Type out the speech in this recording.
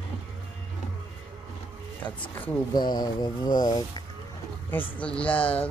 That's cool, Bub. Look. It's the love.